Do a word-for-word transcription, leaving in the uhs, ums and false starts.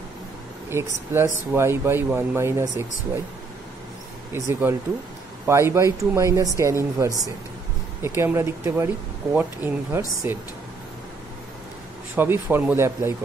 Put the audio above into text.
X plus y by one minus x y is equal to pi by two minus tan inverse z একে আমরা লিখতে পারি কট inverse Z সবই formula apply.